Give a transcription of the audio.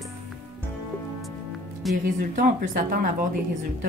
Les résultats, on peut s'attendre à avoir des résultats.